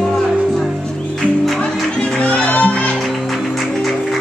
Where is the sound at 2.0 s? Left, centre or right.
Left.